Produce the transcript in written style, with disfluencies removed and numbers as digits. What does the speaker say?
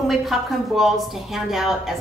Homemade popcorn balls to hand out as